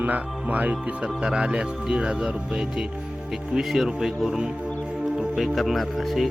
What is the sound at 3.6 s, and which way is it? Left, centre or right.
Speech, centre.